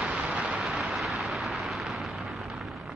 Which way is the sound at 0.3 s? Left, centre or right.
Centre.